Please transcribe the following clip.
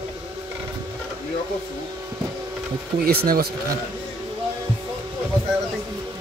Esse negócio aqui.